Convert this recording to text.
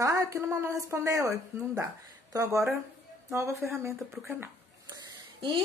Ah, que não respondeu. Não dá. Então agora, nova ferramenta pro canal. E